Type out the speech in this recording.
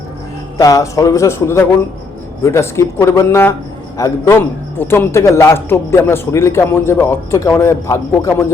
তা সর্ববিষয় শুনতে থাকুন, ভিডিওটা স্কিপ করবেন না। একদম প্রথম থেকে লাস্ট অবধি আমরা শরীরে কেমন যাবে, অর্থ কেমন যাবে, ভাগ্য কেমন যাবে।